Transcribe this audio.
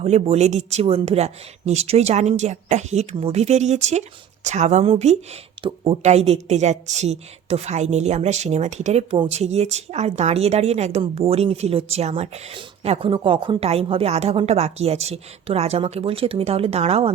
তাহলে বলে দিচ্ছি বন্ধুরা, নিশ্চয়ই জানেন যে একটা হিট মুভি বেরিয়েছে, ছাভা মুভি, তো ওটাই দেখতে যাচ্ছি। তো ফাইনালি আমরা সিনেমা থিয়েটারে পৌঁছে গিয়েছি। আর দাঁড়িয়ে দাঁড়িয়ে না একদম বোরিং ফিল হচ্ছে আমার। এখনও কখন টাইম হবে, আধা ঘন্টা বাকি আছে। তো রাজ আমাকে বলছে তুমি তাহলে দাঁড়াও।